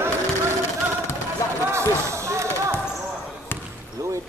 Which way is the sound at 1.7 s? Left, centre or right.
Right.